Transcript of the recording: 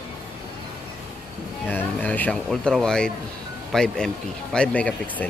Yan, meron siyang ultra wide 5 MP, 5 megapixel.